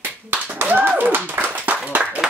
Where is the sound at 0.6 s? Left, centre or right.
Right.